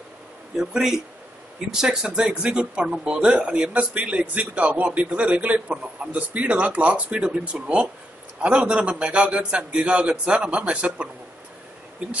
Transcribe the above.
Every இன்ஸ்ட்ரக்ஷன்ஸை execute பண்ணும்போது அது என்ன ஸ்பீடில் எக்ஸிக்யூட் ஆகும் அப்படின்றத ரெகுலேட் பண்ணும். அந்த ஸ்பீடை தான் கிளாக் ஸ்பீட் அப்படின்னு சொல்லுவோம். அதை வந்து நம்ம மெகாஹெர்ட்ஸ் அண்ட் கிகாஹெர்ட்ஸாக நம்ம மெஷர் பண்ணுவோம்.